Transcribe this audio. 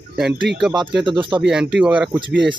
Entry का बात करें तो दोस्तों अभी एंट्री वगैरह कुछ भी ऐसा।